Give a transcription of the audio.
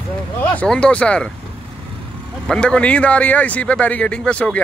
सोन दो सर, बंदे को नींद आ रही है, इसी पे बैरिकेडिंग पे सो गया।